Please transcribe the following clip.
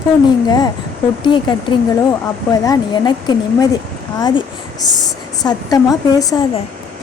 எப்போ நீங்கள் பொட்டியை கட்டுறீங்களோ அப்போதான் எனக்கு நிம்மதி. ஆதி, சத்தமாக பேசாத.